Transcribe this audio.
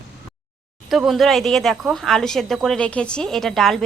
তো বন্ধুরা এদিকে দেখো আলু সেদ্ধ করে রেখেছি, এটা ডাল।